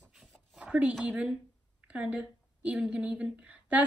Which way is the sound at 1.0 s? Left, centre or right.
Centre.